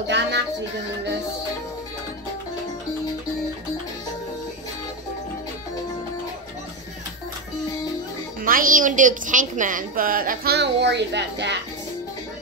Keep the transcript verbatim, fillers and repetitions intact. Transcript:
I'm actually doing this. I might even do Tankman, but I'm kind of worried about that.